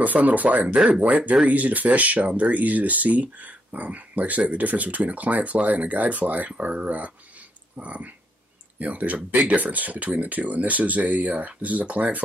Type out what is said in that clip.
A fun little fly and very buoyant, very easy to fish, very easy to see. Like I say, the difference between a client fly and a guide fly are, you know, there's a big difference between the two. And this is a client fly.